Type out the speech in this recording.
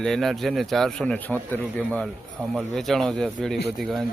લેનાર છે ને 476 રૂપિયા માલ આ માલ વેચાણો છે. પેઢી બધી.